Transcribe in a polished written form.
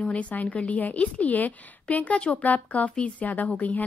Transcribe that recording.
उन्होंने साइन कर ली है, इसलिए प्रियंका चोपड़ा काफ़ी ज़्यादा हो गई हैं।